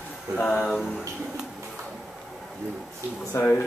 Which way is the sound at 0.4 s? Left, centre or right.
Left.